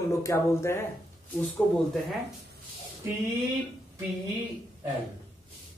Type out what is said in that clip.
हम लोग क्या बोलते हैं, उसको बोलते हैं TPL।